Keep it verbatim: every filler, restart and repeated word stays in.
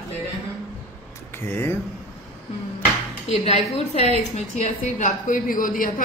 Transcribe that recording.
ले रहे हैं। ओके। ये ड्राई फ्रूट्स है, इसमें चिया सीड रात को ही भिगो दिया था।